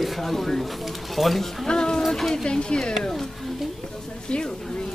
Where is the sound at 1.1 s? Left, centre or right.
Centre.